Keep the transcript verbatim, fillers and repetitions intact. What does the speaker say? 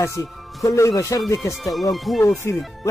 Kollayba shardi kasta waan kuu oofini.